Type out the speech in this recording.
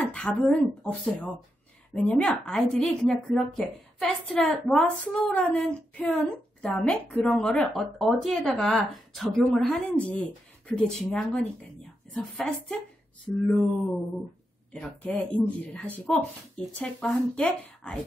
답은 없어요. 왜냐면 아이들이 그냥 그렇게 fast와 slow라는 표현, 그 다음에 그런 거를 어디에다가 적용을 하는지 그게 중요한 거니까요. 그래서 fast, slow 이렇게 인지를 하시고 이 책과 함께 아이들.